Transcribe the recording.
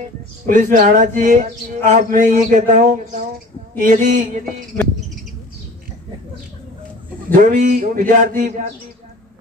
Police में आना चाहिए। आप मैं ये कहता हूँ कि यदि जो भी विद्यार्थी।